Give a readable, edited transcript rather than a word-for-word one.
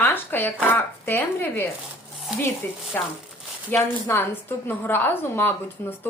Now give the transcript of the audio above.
Чашка, яка в темряві світиться. Я не знаю, наступного разу, мабуть, в наступному.